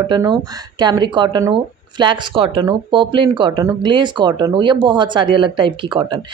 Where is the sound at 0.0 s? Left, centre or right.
Centre.